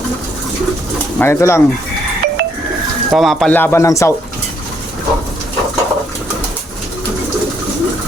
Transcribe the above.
Ganito lang. Ito, mga panlaban ng South.